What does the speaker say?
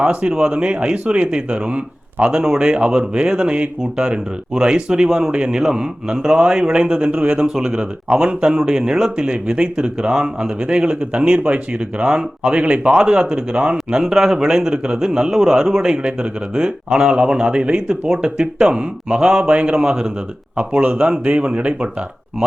ஆசீர்வாதமே ஐஸ்வர்யத்தை தரும், அதனோடே அவர் வேதனையை கூட்டார் என்று. ஒரு ஐஸ்வர்யவானுடைய நிலம் நன்றாய் விளைந்தது என்று வேதம் சொல்லுகிறது. அவன் தன்னுடைய நிலத்திலே விதைத்திருக்கிறான், அந்த விதைகளுக்கு தண்ணீர் பாய்ச்சி இருக்கிறான், அவைகளை பாதுகாத்திருக்கிறான், நன்றாக விளைந்திருக்கிறது, நல்ல ஒரு அறுவடை கிடைத்திருக்கிறது. ஆனால் அவன் அதை வைத்து போட்ட திட்டம் மகா பயங்கரமாக இருந்தது. அப்பொழுதுதான் தேவன் இடைப்பட்டார்.